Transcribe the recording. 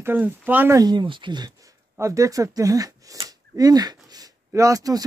निकल पाना ही मुश्किल है। आप देख सकते हैं इन रास्तों से।